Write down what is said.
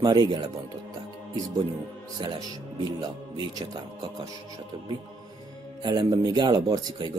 Már régen lebontották: Izbonyó, Szeles, Billa, Vécsetán, Kakas, stb. Ellenben még áll a barcikai.